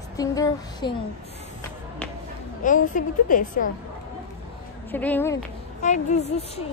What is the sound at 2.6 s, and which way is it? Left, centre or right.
A woman's voice, left.